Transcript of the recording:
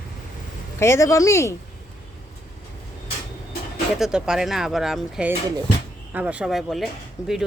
খাইয়ে দেবো আমি, খেতে তো পারে না, আবার আমি খাইয়ে দিলে আবার সবাই বলে ভিডিও।